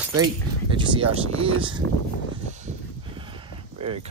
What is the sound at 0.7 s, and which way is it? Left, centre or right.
Speech, centre.